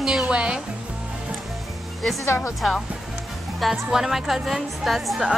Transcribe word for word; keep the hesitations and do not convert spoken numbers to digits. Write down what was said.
Niue. This is our hotel. That's one of my cousins. That's the